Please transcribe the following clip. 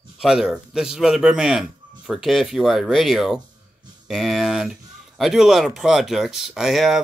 Hi there, this is Brother Birdman for KFUI Radio, and I do a lot of projects. I have